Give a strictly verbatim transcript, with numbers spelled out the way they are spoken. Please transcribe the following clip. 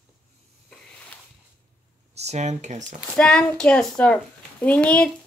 Sand castle. Sand castle. We need.